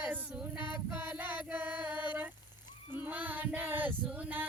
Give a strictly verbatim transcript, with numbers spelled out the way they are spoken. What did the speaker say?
सुना कलगव मंडळ सुना.